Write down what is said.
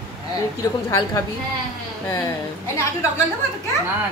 তুই কিরকম ঝাল খাবি? হ্যাঁ।